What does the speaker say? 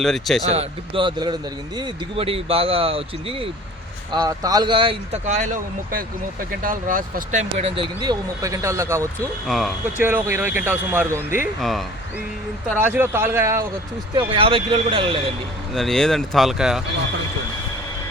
Delivery ఇచ్చేసారు. Drip ద్వారా దిగడం జరిగింది. దిగుబడి బాగా వచ్చింది. తాలుగా ఇంత కాయలో 30 క్వింటాలు రాసి ఫస్ట్ టైం కోయడం జరిగింది. ఒక 30 క్వింటాల దాకా కావచ్చు. ఒక చేలో ఒక 20 క్వింటాలు సుమారుగా ఉంది. ఇంత రాశిలో తాలుగా ఒక చూస్తే ఒక 50 కిలోలు కూడా వెళ్ళలేదండి. దాని ఏదండి తాలకాయ? అక్కడ చూడండి.